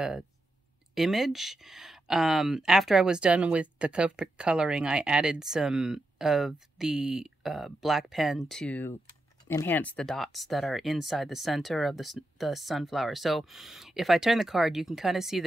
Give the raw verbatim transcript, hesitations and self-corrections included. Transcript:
Image. Um, after I was done with the Copic coloring, I added some of the uh, black pen to enhance the dots that are inside the center of the, the sunflower. So if I turn the card, you can kind of see the